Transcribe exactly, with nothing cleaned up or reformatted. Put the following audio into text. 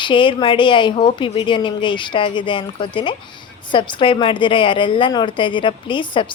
Share ಮಾಡಿ. I hope ಈ video ನಿಮಗೆ ಇಷ್ಟ ಆಗಿದೆ ಅನ್ಕೋತೀನಿ. ಸಬ್ಸ್ಕ್ರೈಬ್ ಮಾಡ್ದಿರಾ ಯಾರೆಲ್ಲ ನೋಡ್ತಾ ಇದ್ದೀರಾ, ಪ್ಲೀಸ್ ಸಬ್ಸ್.